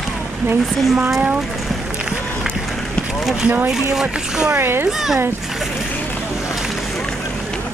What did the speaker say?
Nice and mild. I have no idea what the score is, but.